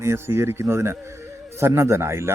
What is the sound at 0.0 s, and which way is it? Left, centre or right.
Speech, right.